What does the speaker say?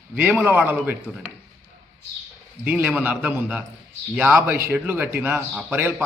వేములవాడలో పెడుతున్నారండి. దీనిలో ఏమన్నా అర్థం ఉందా? 50 షెడ్లు కట్టినా అపరేల్.